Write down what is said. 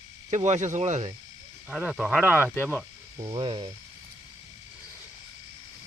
છે બોસો 16 છે. આ તો હાડા આવે તેમાં. ઓવે.